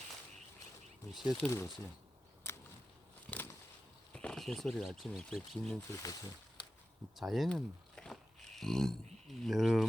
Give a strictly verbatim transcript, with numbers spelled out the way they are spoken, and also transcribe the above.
이 새소리 보세요. 새소리 아침에 저 짖는 소리 보세요. 자연은 너무.